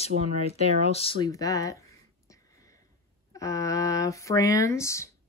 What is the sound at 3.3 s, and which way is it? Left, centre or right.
Speech, centre.